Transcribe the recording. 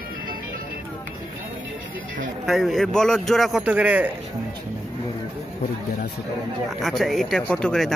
এই বলদ জোড়া কত করে? খরিদ্দার আছে। আচ্ছা, এটা কত করে দাম?